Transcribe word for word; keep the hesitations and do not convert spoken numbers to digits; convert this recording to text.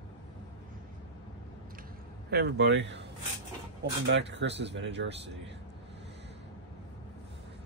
Hey everybody, welcome back to Chris's Vintage R C.